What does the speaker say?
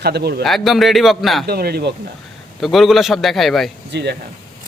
খাতে পড়বে না। একদম রেডি বকনা। একদম রেডি বকনা। তো গরুগুলো সব দেখাই ভাই। জি দেখান।